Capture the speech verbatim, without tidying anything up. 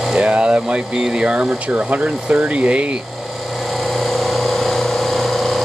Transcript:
Yeah, that might be the armature. one hundred thirty-eight.